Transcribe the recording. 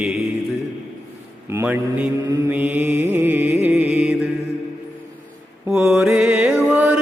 ஏது மண்ணின் மீது ஒரே ஒரு.